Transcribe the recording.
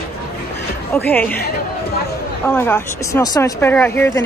Okay. Oh my gosh, it smells so much better out here than